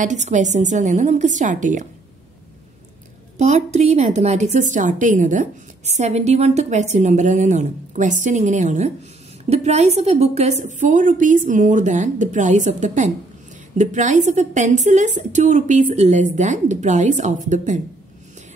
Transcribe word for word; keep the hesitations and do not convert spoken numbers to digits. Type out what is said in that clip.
Mathematics ക്വസ്റ്റ്യൻസിൽ നിന്ന് നമുക്ക് start ചെയ്യാം. Part three mathematics start ചെയ്യുന്നത് seventy വൺത്ത് question നമ്പറിൽ നിന്നാണ്. Question ഇങ്ങനെയാണ്: The price of a book is four rupees more than the price of the pen. The price of a pencil is two rupees less than the price of the pen.